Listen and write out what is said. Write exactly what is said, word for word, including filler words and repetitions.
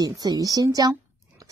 仅次于新疆。